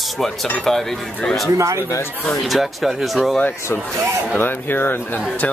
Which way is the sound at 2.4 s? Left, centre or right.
Centre.